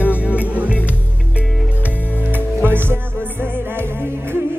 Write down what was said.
无声无息来离开。